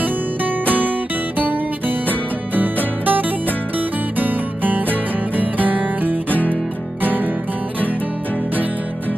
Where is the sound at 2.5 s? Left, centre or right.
Right.